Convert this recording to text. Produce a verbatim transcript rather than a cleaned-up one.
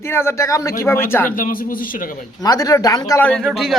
তিন হাজার টাকা আপনি কিভাবে চান? দাম আছে পঁচিশশো টাকা ভাই। মাদিটার ডান কালার, এটাও ঠিক।